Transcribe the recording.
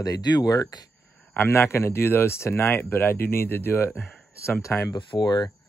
They do work. I'm not going to do those tonight, but I do need to do it sometime before.